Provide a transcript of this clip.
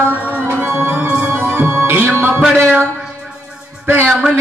इल्म पढ़िया ते अमल।